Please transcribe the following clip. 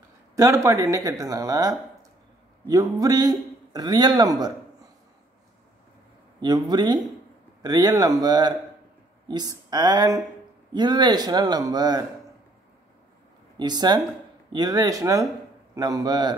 Third point என்ன கேட்டிருந்தாங்கன்னா, every real number is an irrational number, is an irrational number.